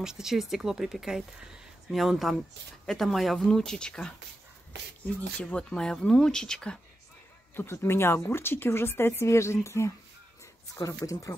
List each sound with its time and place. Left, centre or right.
0.0 s a woman's voice: centre
5.4 s speech: centre
7.5 s a woman's voice: left